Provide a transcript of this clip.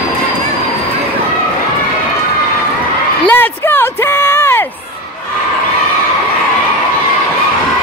Let's go, Tess!